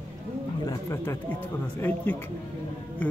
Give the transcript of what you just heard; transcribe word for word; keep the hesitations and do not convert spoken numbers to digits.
Illetve tehát itt van az egyik.